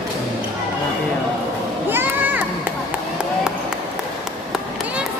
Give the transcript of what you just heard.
Ya.